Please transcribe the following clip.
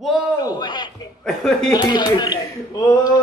Wow! Wow!